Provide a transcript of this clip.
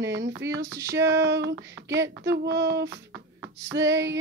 In fields to show. Get the wolf, slay.